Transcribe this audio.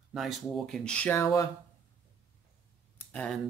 Nice walk-in shower. And